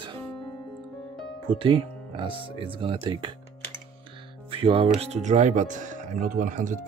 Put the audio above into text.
Putty, as it's gonna take a few hours to dry, but I'm not 100%